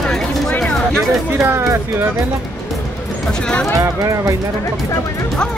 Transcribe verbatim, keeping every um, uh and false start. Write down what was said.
Bueno. ¿Quieres ir a Ciudadela? ¿A Ciudadela? A ver, a bailar un poquito.